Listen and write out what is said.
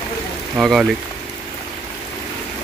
ആ കാല്.